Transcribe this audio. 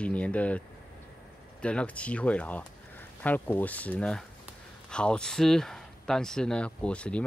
几年的那个机会了哈。它的果实呢好吃，但是呢果实里面。